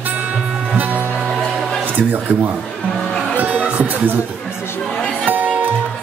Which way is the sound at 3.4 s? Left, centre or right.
Right.